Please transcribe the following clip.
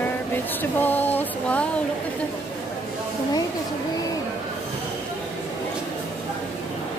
Vegetables. Wow, look at the tomatoes big.